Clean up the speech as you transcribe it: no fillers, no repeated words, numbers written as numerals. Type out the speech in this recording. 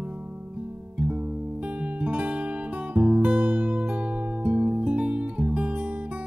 (no speech)